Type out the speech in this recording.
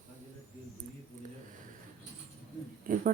এরপর।